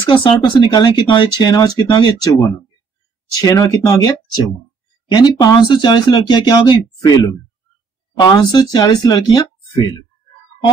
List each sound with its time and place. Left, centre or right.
0.0 s speech: centre
3.3 s speech: centre
5.1 s speech: centre